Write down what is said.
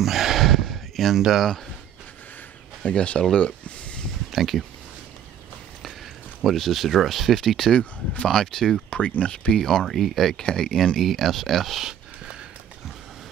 And I guess that'll do it. Thank you. What is this address? 52 52 Preakness, Preakness.